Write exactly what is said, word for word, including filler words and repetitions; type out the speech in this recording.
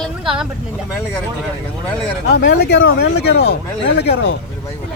ഒന്നും കാണാൻ പറ്റുന്നില്ല. ആ, മേളിൽ കയറോ, മേളിൽ കയറോ, മേളിൽ കയറോ.